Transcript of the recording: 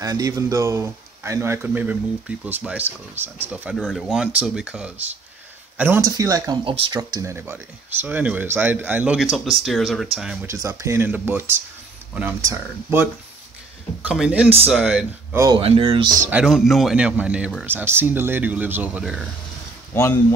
And even though I know I could maybe move people's bicycles and stuff, I don't really want to because I don't want to feel like I'm obstructing anybody. So anyways, I lug it up the stairs every time, which is a pain in the butt when I'm tired. But coming inside, oh, and there's, I don't know any of my neighbors. I've seen the lady who lives over there. One